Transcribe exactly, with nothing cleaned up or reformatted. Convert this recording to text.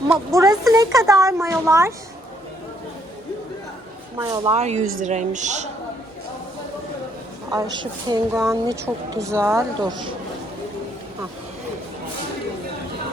Ma- Burası ne kadar mayolar? Mayolar yüz liraymış. Ay şu penguenli çok güzel. Dur. Hah.